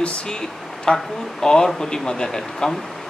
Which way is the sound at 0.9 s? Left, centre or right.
Left.